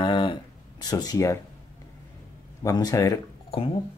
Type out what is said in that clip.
Social. Vamos a ver cómo.